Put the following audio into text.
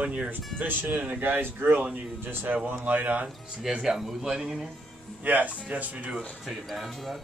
When you're fishing and a guy's grilling, you can just have one light on. So you guys got mood lighting in here? Yes, yes we do. Take advantage of that?